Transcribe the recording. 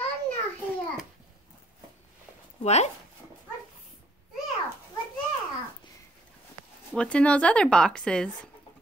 What? What's there? What's there? What's in those other boxes?